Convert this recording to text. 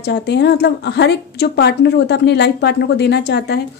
चाहते हैं ना, मतलब हर एक जो पार्टनर होता है अपने लाइफ पार्टनर को देना चाहता है।